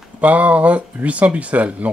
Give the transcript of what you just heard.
par 800 pixels. Donc